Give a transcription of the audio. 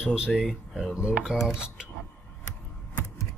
Also say hello cast.